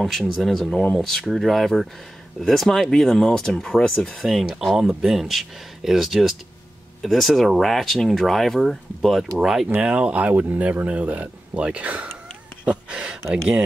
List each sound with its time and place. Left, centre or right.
0.0 s speech: centre
9.8 s speech: centre
12.6 s a sound: centre